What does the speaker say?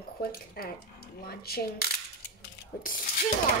Quick at launching with string.